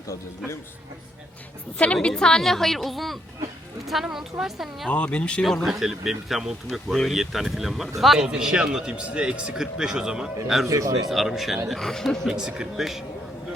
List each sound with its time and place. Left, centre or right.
0.1 s speech: left
1.8 s a woman's voice: centre
4.9 s speech: centre
10.7 s a man's voice: right
11.1 s a woman's voice: centre